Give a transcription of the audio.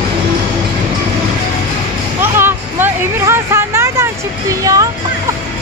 Aa, Emirhan sen nereden çıktın ya?